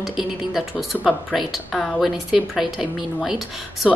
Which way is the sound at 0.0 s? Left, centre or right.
Centre.